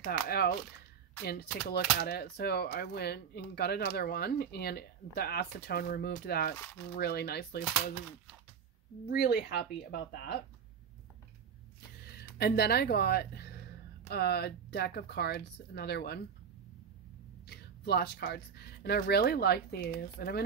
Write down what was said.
That out and take a look at it. So I went and got another one, and the acetone removed that really nicely. So I was really happy about that. And then I got a deck of cards, another one, flashcards, and I really like these, and I'm going